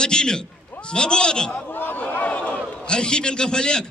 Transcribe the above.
Владимир! Свободу! Архипенков Олег!